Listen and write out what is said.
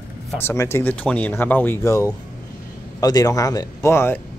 So I'm going to take the 20, and how about we go? Oh, they don't have it. But